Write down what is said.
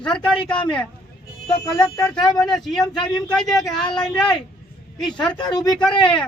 સરકારી કામ છે તો કલેક્ટર સાહેબ અને સીએમ સાહેબ એમ કહી દે કે આ લાઈન રહી એ સરકાર ઊભી કરે છે.